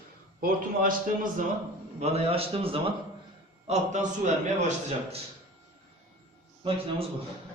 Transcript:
Hortumu açtığımız zaman, vanayı açtığımız zaman alttan su vermeye başlayacaktır. Makinamız bu.